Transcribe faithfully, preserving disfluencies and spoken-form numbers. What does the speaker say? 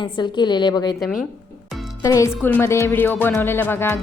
Cancel केलेले आहे बघा इथं मी. तर हे स्कूलमध्ये व्हिडिओ बनवलेला बघा.